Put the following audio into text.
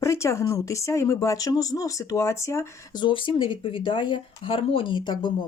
Притягнутися, і ми бачимо, знов ситуація зовсім не відповідає гармонії, так би мовити.